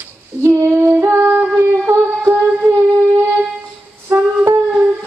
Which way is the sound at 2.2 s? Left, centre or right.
Right.